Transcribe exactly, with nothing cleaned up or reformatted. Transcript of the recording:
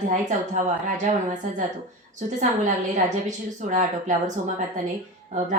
अध्याय चौथावा. राजा वनवासात जातो. सूत सांगू लागले, राज्याभिषेक सोहळा आटोपल्यावर सोमाकांताने.